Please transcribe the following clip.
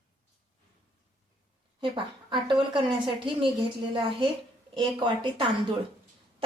हे पहा, आटवल करण्यासाठी मी घेतलेलं आहे 1 वाटी तांदूळ.